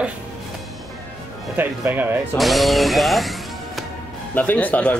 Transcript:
Attack into Vanguard, right? So no guard. Nothing. Start by.